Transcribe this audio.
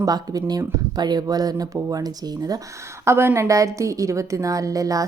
ബാക്കി പിന്നെയും പഴയ പോലെ തന്നെ പോവുകയാണ് ചെയ്യുന്നത്. അപ്പം 2024-ലെ ലാസ്റ്റ്.